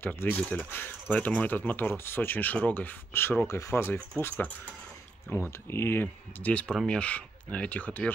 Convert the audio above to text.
Двигателя. Поэтому этот мотор с очень широкой, широкой фазой впуска. Вот. И здесь промеж этих отверстий.